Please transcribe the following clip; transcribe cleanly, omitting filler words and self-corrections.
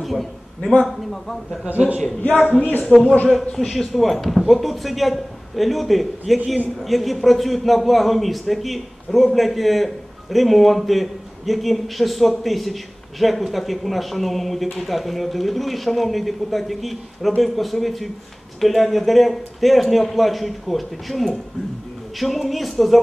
Нема? Нема балки. Так а Ну, зачем? як місто може существувати? Отут сидять люди, які працюють на благо міста, які роблять ремонти, яким 600 тисяч ЖЕКу, так як у нас шановному депутату не віддали. Другий шановний депутат, який робив косовицю спиляння дерев, теж не оплачують кошти. Чому? Чому місто за